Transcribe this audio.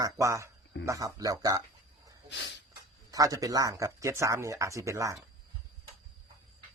ากกว่านะครับ แล้วก็ ถ้าจะเป็นล่างกับ73นี่อาจจะเป็นล่าง